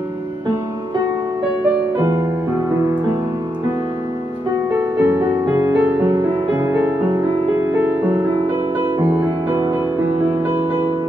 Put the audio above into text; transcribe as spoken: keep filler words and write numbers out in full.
(no speech)